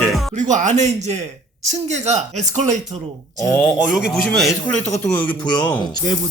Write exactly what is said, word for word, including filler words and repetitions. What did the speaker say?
그리고 안에 이제 층계가 에스컬레이터로 어, 어, 여기 보시면 에스컬레이터 같은 거 여기 보여. 내부.